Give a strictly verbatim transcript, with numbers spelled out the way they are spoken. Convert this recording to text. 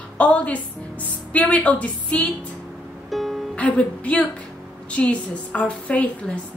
All this spirit of deceit, I rebuke, Jesus, our faithlessness.